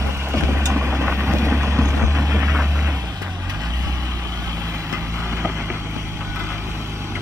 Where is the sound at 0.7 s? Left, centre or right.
Right.